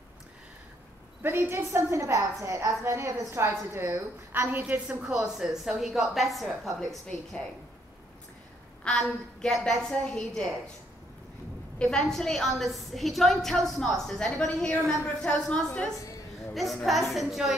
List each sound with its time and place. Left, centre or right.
1.2 s a woman's voice: right
5.0 s a woman's voice: centre
8.8 s a woman's voice: centre
11.8 s a woman's voice: centre
16.5 s a woman's voice: centre